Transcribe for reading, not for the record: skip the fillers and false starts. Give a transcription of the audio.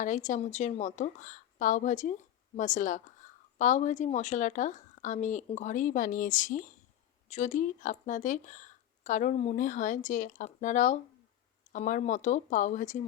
2.5 চামচের মতো পাওভাজি মশলা। পাওভাজি মশলাটা আমি ঘরেই বানিয়েছি। যদি আপনাদের কারোর মনে হয় যে আপনারাও আমার মতো পাওভাজি।